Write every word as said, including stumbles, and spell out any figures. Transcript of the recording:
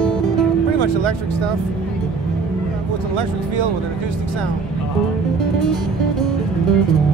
Pretty much electric stuff with an electric feel with an acoustic sound. Uh-huh.